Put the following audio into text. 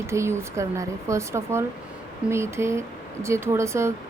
इथे यूज करणार आहे. First of all मी इथे जे थोडंसं